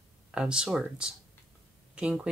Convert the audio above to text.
of Swords. King, Queen.